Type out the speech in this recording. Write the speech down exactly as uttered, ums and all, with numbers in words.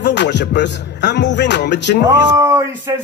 Worshippers. I'm moving on, but you know. Oh, he says.